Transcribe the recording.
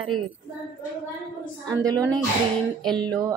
అందులోనే green, yellow.